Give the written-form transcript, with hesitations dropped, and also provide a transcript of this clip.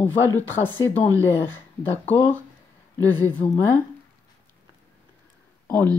On va le tracer dans l'air, d'accord? Levez vos mains en